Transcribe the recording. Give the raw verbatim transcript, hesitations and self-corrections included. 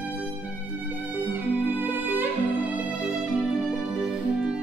(no speech)